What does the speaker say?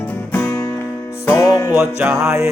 สองหัวใจ